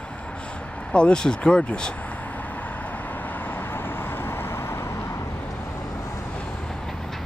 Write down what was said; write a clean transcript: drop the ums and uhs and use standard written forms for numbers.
Oh, this is gorgeous.